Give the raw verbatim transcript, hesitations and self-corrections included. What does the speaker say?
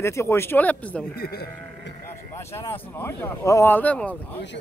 Kadetga qo'yishga olyapmiz-da buni. Basharasini ol. Oldim, oldim.